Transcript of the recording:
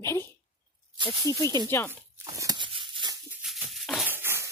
Ready? Let's see if we can jump.